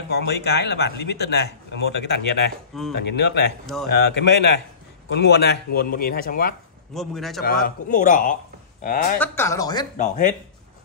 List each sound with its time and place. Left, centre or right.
0.1 s speech: left
3.6 s a man's voice: centre
3.9 s speech: left
6.9 s a man's voice: centre
7.4 s speech: left
9.2 s speech: centre